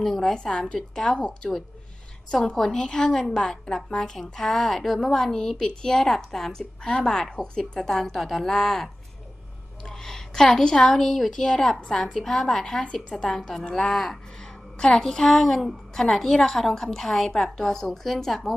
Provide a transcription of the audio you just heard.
103.96 จุด ส่งผลให้ค่าเงินบาทกลับมาแข็งค่า โดยเมื่อวานนี้ปิดที่ระดับ 35 บาท 60 สตางค์ต่อดอลลาร์ ขณะที่เช้านี้อยู่ที่ระดับ 35 บาท 50 สตางค์ต่อดอลลาร์ ขณะที่ราคาทองคำไทยปรับตัวสูงขึ้นจากเมื่อ